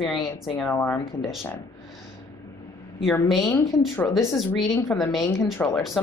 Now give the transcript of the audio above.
Experiencing an alarm condition. Your main control, this is reading from the main controller. So